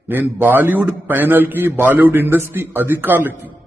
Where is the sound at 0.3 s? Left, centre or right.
Right.